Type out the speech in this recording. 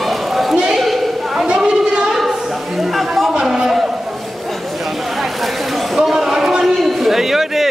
Nee? Kom jullie eruit? Kom maar hoor. Kom maar hoor, kom maar hier naartoe. Hey Jordi!